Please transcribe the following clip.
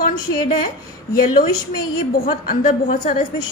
Shade है, yellowish में, ये बहुत अंदर बहुत सारा इसमें।